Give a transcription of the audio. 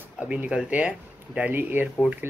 अभी निकलते हैं दिल्ली एयरपोर्ट के लिए।